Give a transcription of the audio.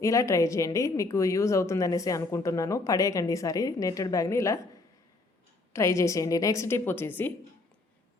ఇలా ట్రై చేయండి, మీకు యూజ్ అవుతుందనేసి అనుకుంటున్నాను. పడేయకండి ఈసారి నెట్టెడ్ బ్యాగ్ని, ఇలా ట్రై చేసేయండి. నెక్స్ట్ టిప్ వచ్చేసి